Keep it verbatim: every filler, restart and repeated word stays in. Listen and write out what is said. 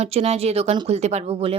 হচ্ছে না যে দোকান খুলতে পারবো বলে।